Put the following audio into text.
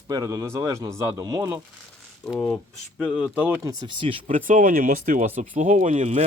Спереду незалежно, ззаду моно. Тавотниці всі шприцовані, мости у вас обслуговані, не